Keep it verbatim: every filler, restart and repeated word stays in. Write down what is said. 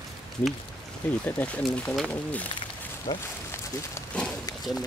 មីគេតែតែឆ្អិនមិនទៅអីនេះ បាទ ឆ្អិន។